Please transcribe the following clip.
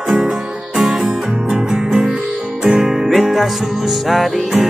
Beta susah di.